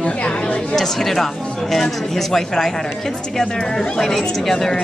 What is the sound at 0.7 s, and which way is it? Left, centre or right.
Speech, centre.